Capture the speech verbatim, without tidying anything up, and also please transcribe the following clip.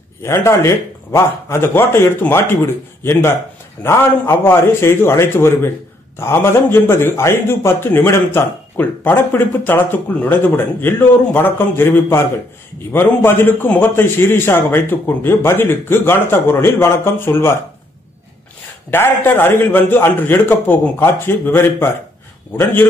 ஏண்டா லேட், வா அந்த கோட்டை எடுத்து மாட்டிவிடு என்பார். நானும் அவ்வாறே செய்து அழைத்து வருவேன். தாமதம் என்பது ஐந்து பத்து நிமிடம்தான். படப்பிடிப்பு தளத்துக்குள் நுழைந்தவுடன் எல்லோரும் வணக்கம் தெரிவிப்பார்கள். இவரும் பதிலுக்கு முகத்தை சீரியஸாக வைத்துக் கொண்டு பதிலுக்கு கனத்த குரலில் வணக்கம் சொல்வார். டைரக்டர் அருகில் வந்து அன்று எடுக்கப் போகும் காட்சியை விவரிப்பார். உடன்.